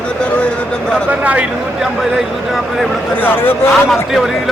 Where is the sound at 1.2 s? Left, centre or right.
Centre.